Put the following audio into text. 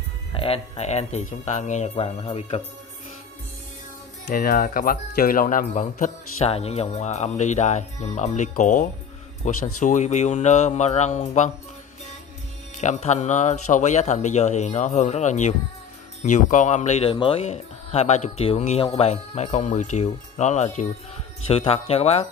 High end thì chúng ta nghe nhạc vàng nó hơi bị cực. Nên các bác chơi lâu năm vẫn thích xài những dòng âm ly đài, nhưng âm ly cổ của Sansui, Pioneer, Marantz vân vân. Cái âm thanh nó so với giá thành bây giờ thì nó hơn rất là nhiều. Nhiều con âm ly đời mới 20-30 triệu nghe không các bạn, mấy con 10 triệu, đó là triệu sự thật nha các bác.